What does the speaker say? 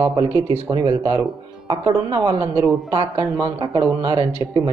లోపలికి తీసుకొని వెళ్తారు. అక్కడున్న వాళ్ళందరూ టాక్ అండ్ మాంగ్ అక్కడ ఉన్నారని చెప్పి.